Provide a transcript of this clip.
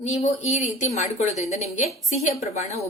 ನೀವು ಈ ರೀತಿ ಮಾಡ್ಕೊಳ್ಳೋದ್ರಿಂದ ನಿಮಗೆ ಸಿಹಿಯ ಪ್ರಮಾಣ.